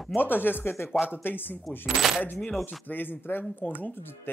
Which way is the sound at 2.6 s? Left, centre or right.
Left.